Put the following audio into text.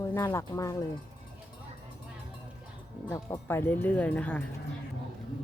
น่ารักมากเลย เราก็ไปเรื่อยๆนะคะ